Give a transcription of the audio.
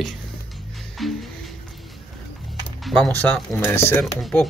Vamos a humedecer un poco.